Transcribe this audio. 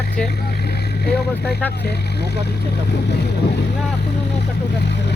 এই অবস্থায় থাকছে। নৌকা দিচ্ছে? না, কোনো নৌকা টোকা দিচ্ছে না।